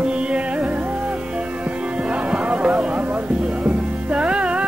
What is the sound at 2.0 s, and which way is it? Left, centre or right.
Music, right.